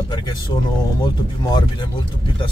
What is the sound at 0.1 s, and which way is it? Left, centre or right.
Speech, centre.